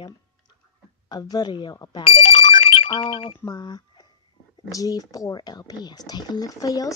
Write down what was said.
A video about all my G4 LPS. Take a look for yourself.